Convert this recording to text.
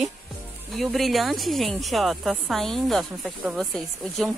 E o brilhante, gente, ó, tá saindo, ó, deixa eu mostrar aqui pra vocês. O de 1